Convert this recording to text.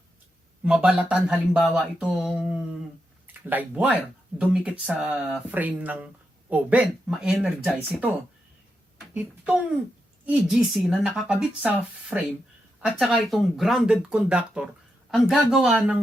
Mabalatan halimbawa itong live wire, dumikit sa frame ng oven, ma-energize ito. Itong EGC na nakakabit sa frame at saka itong grounded conductor ang gagawa ng